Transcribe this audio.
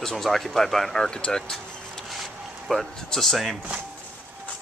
This one's occupied by an architect, but it's the same.